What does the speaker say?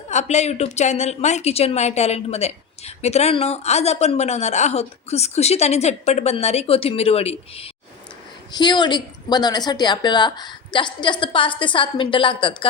आपल्या YouTube channel my kitchen my टॅलेंटमध्ये. मित्रांनो, आज आपण बनवणार आहोत खुसखुशीत आणि झटपट बनणारी कोथिंबीर वडी. ही वडी बनवण्यासाठी आपल्याला जास्तीत जास्त 5 ते 7 मिनटं लागतात.